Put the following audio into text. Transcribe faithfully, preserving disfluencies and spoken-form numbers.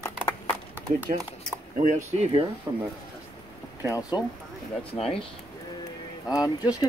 Good justice. And we have Steve here from the council. That's nice. I'm just going.